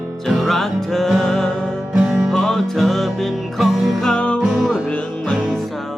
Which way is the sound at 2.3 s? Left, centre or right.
Centre.